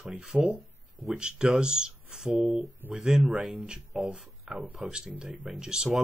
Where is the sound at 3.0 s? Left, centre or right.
Centre.